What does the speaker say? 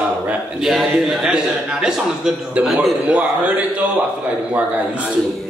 Of rap. And Yeah, I did. Now this song is good though. The more I heard it though, I feel like the more I got used to it.